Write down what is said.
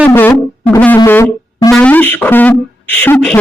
গ্রামের মানুষ খুব সুখে।